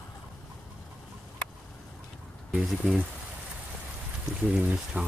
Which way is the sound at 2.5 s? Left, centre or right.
Centre.